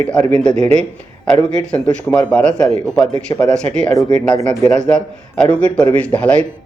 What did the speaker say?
Arvind धेडे, advocate Santoshkumar Barachare, उपाध्यक्षपदासाठी advocate Nagnath Birajdar, advocate Pervez ढालायत.